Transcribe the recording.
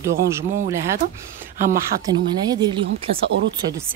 De rangement ولا هذا، هما حاطينهم هنايا، داير ليهم 3 اورو 99.